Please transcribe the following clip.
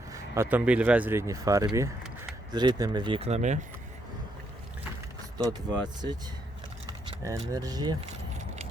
Автомобіль весь в рідній фарбі, з рідними вікнами. 120 Energy.